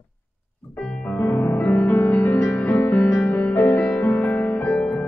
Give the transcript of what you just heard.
(no speech)